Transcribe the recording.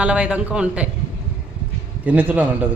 40 దాకా ఉంటాయి. ఎన్ని తులాలు ఉంటుంది?